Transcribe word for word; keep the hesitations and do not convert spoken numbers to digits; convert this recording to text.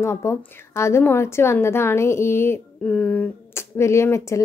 അപ്പോൾ അത് മുളച്ച് വന്നതാണ് ഈ വലിയ മെറ്റൽ.